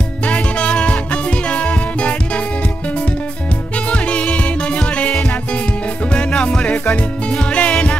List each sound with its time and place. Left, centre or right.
0.3 s music: centre
3.9 s music: left
6.1 s music: centre